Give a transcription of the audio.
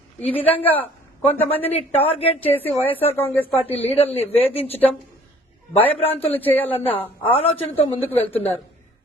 ఈ విధంగా కొంతమందిని టార్గెట్ చేసి వైఎస్ఆర్ కాంగ్రెస్ పార్టీ లీడర్ని వేధించటం, భయభ్రాంతులు చేయాలన్న ఆలోచనతో ముందుకు వెళ్తున్నారు.